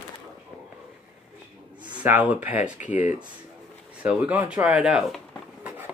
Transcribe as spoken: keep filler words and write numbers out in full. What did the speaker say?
Sour Patch Kids. So we're gonna try it out.